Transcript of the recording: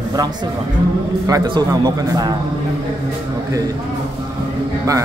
រងស៊ូបង ខ្លាចទៅស៊ូខាងមុខណា បាទ OK បាទ។